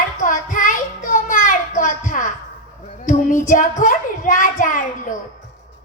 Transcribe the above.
কথাই তোমার কথা, তুমি যখন রাজার লোক।